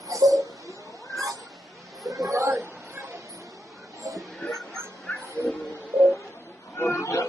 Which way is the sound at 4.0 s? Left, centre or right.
Right.